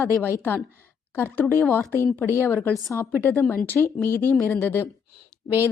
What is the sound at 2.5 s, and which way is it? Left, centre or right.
Speech, left.